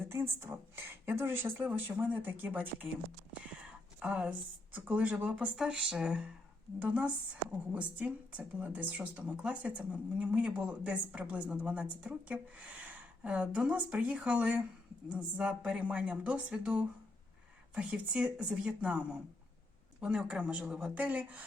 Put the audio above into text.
Дитинство. Я дуже щаслива, що в мене такі батьки. А коли вже була постарше, до нас у гості, це було десь в шостому класі, це мені було десь приблизно 12 років, до нас приїхали за перейманням досвіду фахівці з В'єтнаму. Вони окремо жили в готелі.